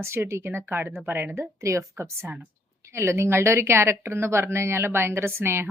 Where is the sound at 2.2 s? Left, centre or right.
Right.